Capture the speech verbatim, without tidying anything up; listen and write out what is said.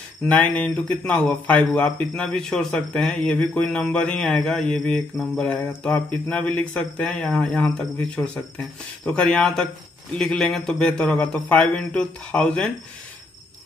Nine into कितना हुआ, five हुआ। आप इतना भी छोड़ सकते हैं, ये भी कोई नंबर ही आएगा, ये भी एक नंबर आएगा, तो आप इतना भी लिख सकते हैं, यहाँ यहाँ तक भी छोड़ सकते हैं। तो खैर यहाँ तक लिख लेंगे तो बेहतर होगा। तो five into thousand.